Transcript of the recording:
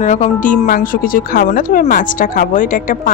রকম ডিম মাংস কিছু খাবো না, তবে মাছটা খাবো। এটা একটা।